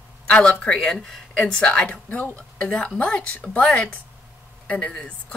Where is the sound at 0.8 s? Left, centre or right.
Centre.